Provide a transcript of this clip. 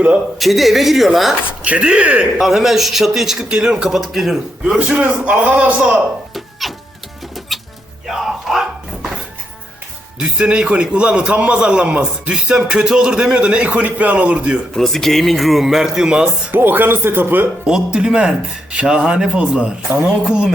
La. Kedi eve giriyor la. Kedi! Tamam, hemen şu çatıya çıkıp geliyorum, kapatıp geliyorum. Görüşürüz arkadaşlar. Ya hak. Düşse ne ikonik. Ulan utanmaz arlanmaz. Düşsem kötü olur demiyor da ne ikonik bir an olur diyor. Burası gaming room, Mert Yılmaz. Bu Okan'ın setup'ı. ODTÜ'lü Mert. Şahane pozlar. Anaokullu.